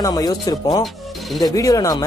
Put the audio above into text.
நம்ம யோசிச்சிருப்போம். இந்த வீடியோல நாம